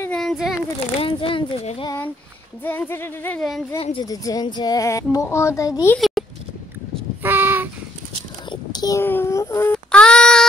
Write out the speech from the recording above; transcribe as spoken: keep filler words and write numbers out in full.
Bu o da değil. Ha. Kim? Aa!